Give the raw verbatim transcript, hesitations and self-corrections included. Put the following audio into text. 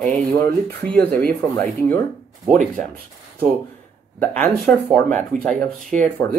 And you are only three years away from writing your board exams. So the answer format which I have shared for this.